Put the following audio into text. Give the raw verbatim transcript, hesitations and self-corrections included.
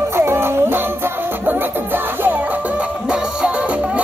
난 다 원했던 다. Yeah. Not shy.